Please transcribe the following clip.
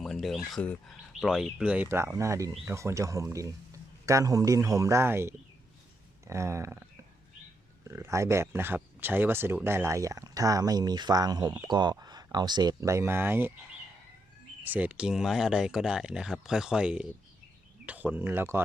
เหมือนเดิมคือปล่อยเปลือยเปล่าหน้าดินเราควรจะห่มดิน การห่มดินห่มได้ หลายแบบนะครับ ใช้วัสดุได้หลายอย่าง ถ้าไม่มีฟางห่มก็เอาเศษใบไม้ เศษกิ่งไม้อะไรก็ได้นะครับ ค่อยๆ ขนแล้วก็